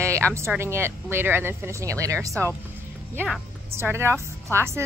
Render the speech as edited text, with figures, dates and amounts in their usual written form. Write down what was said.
I'm starting it later and then finishing it later. So yeah, started off classes.